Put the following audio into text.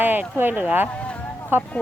ช่วยเหลือ ครอบครัว